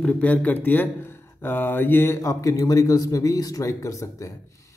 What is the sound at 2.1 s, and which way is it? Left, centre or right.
A man's voice, left.